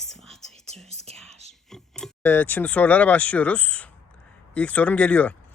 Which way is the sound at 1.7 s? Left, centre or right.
Centre.